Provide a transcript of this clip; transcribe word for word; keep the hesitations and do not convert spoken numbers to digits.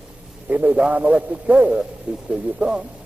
He may die in an electric chair. He's still your son.